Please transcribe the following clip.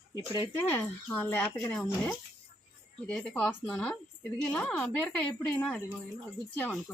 ఇప్పుడైతే లేతగానే ఉంది. ఇదైతే కోస్తున్నాను. ఇది ఇలా బీరకాయ ఎప్పుడైనా అదిగో ఇలా గుచ్చామనుకో.